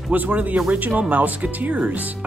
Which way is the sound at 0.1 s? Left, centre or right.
Right.